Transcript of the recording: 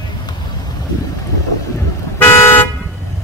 (no speech)